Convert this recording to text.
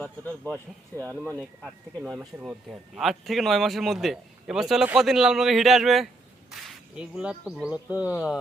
বাচ্চাটার বয়স হচ্ছে আনুমানিক 8 থেকে 9 মাসের মধ্যে আর কি। 8 থেকে 9 মাসের মধ্যে। এবার চলে কদিন লাল রঙের হিটে আসবে? এগুলা তো মূলত।